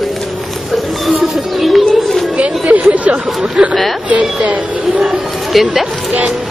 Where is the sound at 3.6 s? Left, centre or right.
Right.